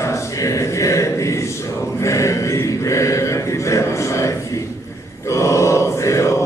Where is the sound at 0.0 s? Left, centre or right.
Left.